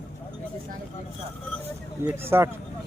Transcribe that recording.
1.60.